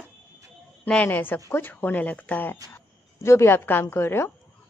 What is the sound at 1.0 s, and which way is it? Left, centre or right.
Speech, left.